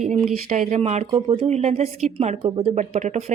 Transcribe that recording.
ನಿಮ್ಗೆ ಇಷ್ಟ ಇದ್ದರೆ ಮಾಡ್ಕೋಬೋದು, ಇಲ್ಲಾಂದರೆ ಸ್ಕಿಪ್ ಮಾಡ್ಕೋಬೋದು. But potato fry.